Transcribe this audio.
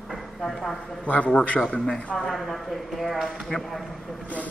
That sounds good. We'll have a workshop in May. I'll have an update there. I can have some good.